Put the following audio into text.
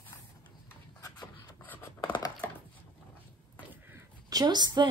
Just then,